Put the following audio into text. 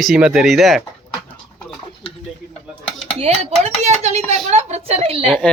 விஷயமா தெரியுதே. ஏழு கொழுந்தியா சொல்லியிருந்தா கூட பிரச்சனை இல்ல.